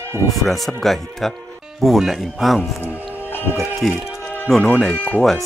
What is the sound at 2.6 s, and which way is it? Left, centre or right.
Music, left.